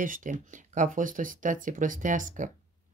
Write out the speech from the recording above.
Că a fost o situație prostească.